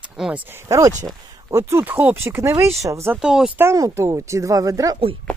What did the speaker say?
Ось. Коротше, отут хлопчик не вийшов, зато ось там ото, ті два ведра. Ой,